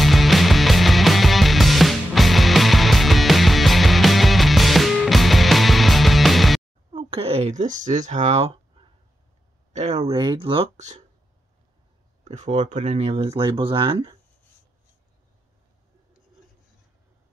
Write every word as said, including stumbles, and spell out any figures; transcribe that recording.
Okay, this is how Air Raid looks before I put any of his labels on.